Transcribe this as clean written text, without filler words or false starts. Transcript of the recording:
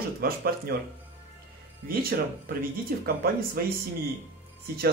Ваш партнер. Вечером проведите в компании своей семьи. Сейчас.